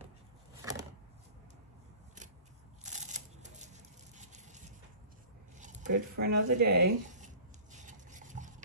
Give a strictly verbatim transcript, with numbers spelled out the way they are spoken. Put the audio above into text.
Good for another day.